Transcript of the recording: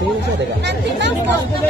Nanti masuk.